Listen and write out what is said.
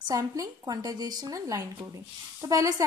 Sampling, quantization and line coding. तो पहले।